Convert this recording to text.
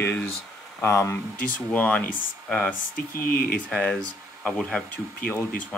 This one is sticky. It has, I would have to peel this one.